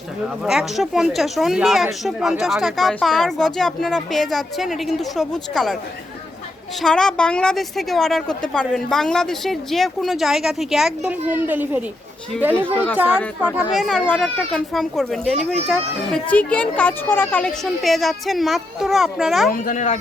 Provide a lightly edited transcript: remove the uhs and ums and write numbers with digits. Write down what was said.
150, only 150 টাকা পার গজে আপনারা পেয়ে যাচ্ছেন। এটা কিন্তু সবুজ কালার। সারা বাংলাদেশ থেকে অর্ডার করতে পারবেন, বাংলাদেশের যে কোনো জায়গা থেকে একদম home delivery. Delivery charge পাঠাবেন আর অর্ডারটা কনফার্ম করবেন। Delivery charge. Chicken কাজ করা কালেকশন পেয়ে যাচ্ছেন মাত্র আপনারা। রমজানের আগে।